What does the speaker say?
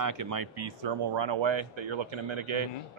It might be thermal runaway that you're looking to mitigate.